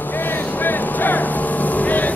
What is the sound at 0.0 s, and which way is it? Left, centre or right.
Vehicle, left.